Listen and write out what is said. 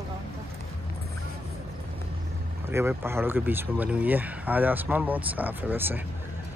और ये भाई पहाड़ों के बीच में बनी हुई है। आज आसमान बहुत साफ है वैसे।